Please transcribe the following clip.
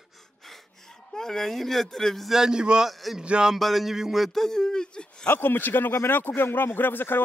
Mana, yanyibye televiziyo, anyiba imyambaro, anyiba inkweto, anyiba ibiki. Ariko mu kiganiro bwa mbere nakubwiye ngo uriya mugore yavuze ko ari.